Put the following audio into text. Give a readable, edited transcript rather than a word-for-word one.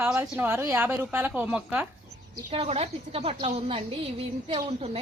కావాల్సిన వారు 50 రూపాయలకు ఓ మొక్క. ఇక్కడ కూడా పిచ్చుక పట్ల ఉందండి. ఇవి ఇంతే ఉంటున్నాయి.